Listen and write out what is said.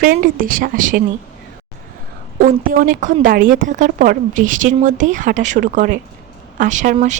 Friend দিশা আসেনি। অন্তি অনেকক্ষণ দাঁড়িয়ে থাকার পর বৃষ্টির মধ্যেই হাঁটা শুরু করে। আষাঢ় মাসে।